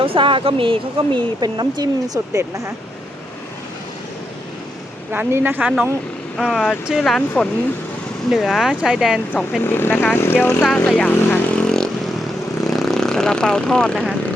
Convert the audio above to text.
ยวซ่าก็มีเขาก็มีเป็นน้ำจิ้มสุดเด็ดนะคะ ร้านนี้นะคะน้อง ชื่อร้านฝน เหนือชายแดนสองแผ่นดินนะคะ เกี๊ยวซ่าสยามค่ะ ซาลาเปาทอดนะคะ